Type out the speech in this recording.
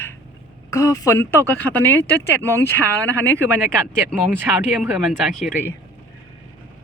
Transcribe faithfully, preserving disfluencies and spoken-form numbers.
ก็ฝนตกอะค่ะ ตอนนี้จะเจ็ดโมงเช้าแล้วนะคะ นี่คือบรรยากาศเจ็ดโมงเช้าที่อำเภอมัญจาคีรี